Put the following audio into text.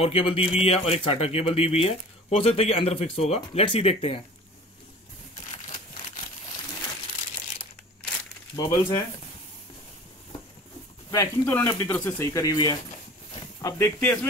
और केबल दी हुई है और एक साटा केबल दी हुई है। हो सकता है कि अंदर फिक्स होगा, let's see, देखते हैं। बबल्स हैं, पैकिंग तो उन्होंने अपनी तरफ से सही करी हुई है। अब देखते हैं इसमें।